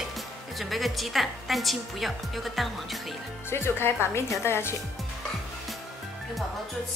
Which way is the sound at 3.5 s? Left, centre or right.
Left.